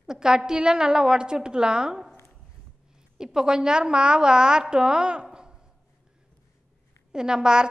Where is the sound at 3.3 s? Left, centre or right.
Centre.